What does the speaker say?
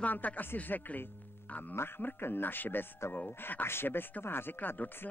Vám tak asi řekli. A machmrkl na Šebestovou a Šebestová řekla docela.